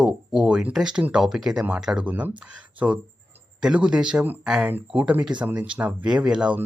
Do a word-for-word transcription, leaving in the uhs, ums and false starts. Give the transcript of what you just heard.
ఓ interesting topic అయితే మాట్లాడుకుందాం. So Telugu Desam and కూటమికి సంబంధించిన వేవ్ ఎలా ఉంది?